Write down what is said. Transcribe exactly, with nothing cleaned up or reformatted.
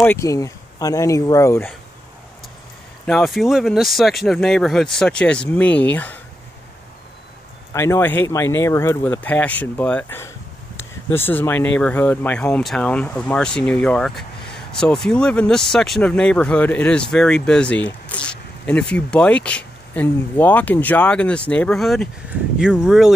Biking on any road. Now, if you live in this section of neighborhood such as me, I know I hate my neighborhood with a passion, but this is my neighborhood, my hometown of Marcy, New York. So if you live in this section of neighborhood, it is very busy. And if you bike and walk and jog in this neighborhood, you really